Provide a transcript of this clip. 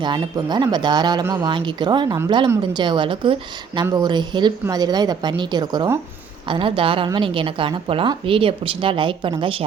அனுப்புங்க. நம்ம தாராளமாக வாங்கிக்கிறோம். நம்மளால் முடிஞ்ச அளவுக்கு நம்ம ஒரு ஹெல்ப் மாதிரி தான் இதை பண்ணிகிட்டு இருக்கிறோம். அதனால் தாராளமாக நீங்கள் எனக்கு அனுப்பலாம். வீடியோ பிடிச்சிருந்தா லைக் பண்ணுங்கள்.